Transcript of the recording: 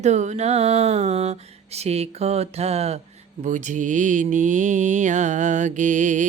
বেদনা, সে কথা বুঝিনি আগে।